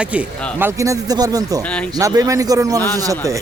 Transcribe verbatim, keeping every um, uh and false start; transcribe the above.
নাকি হ্যাঁ। মাল কিনে দিতে পারবেন তো? হ্যাঁ, না বেইমানি করুন মানুষের সাথে?